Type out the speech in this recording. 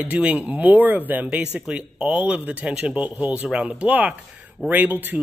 Doing more of them, basically all of the tension bolt holes around the block, we're able to